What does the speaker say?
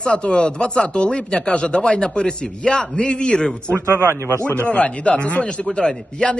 20 липня каже, давай на пересів. Я не вірив в це. Ультраранній ваш соняшник. Ультраранній, да, це соняшник ультраранній. Я не